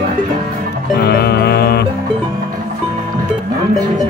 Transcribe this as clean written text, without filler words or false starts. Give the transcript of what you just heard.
(no speech)